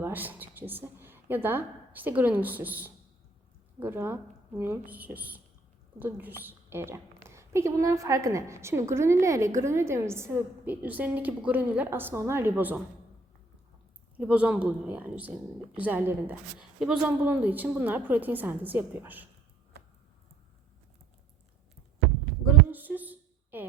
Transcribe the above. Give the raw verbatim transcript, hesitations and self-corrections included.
Türkçesi. Ya da işte granülsüz. Granülsüz. Bu da düz E R. Peki bunların farkı ne? Şimdi granüler ile granül dememizin sebebi üzerindeki bu granüller aslında onlar ribozom. Ribozom bulunuyor yani üzerinde, üzerlerinde. Ribozom bulunduğu için bunlar protein sentezi yapıyor. Granülsüz E.